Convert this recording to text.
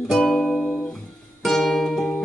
(no speech)